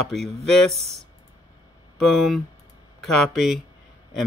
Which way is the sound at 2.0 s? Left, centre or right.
Centre.